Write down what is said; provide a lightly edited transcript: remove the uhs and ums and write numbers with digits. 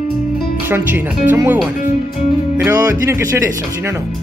Son chinas, son muy buenas. Pero tienen que ser esas, si no, no.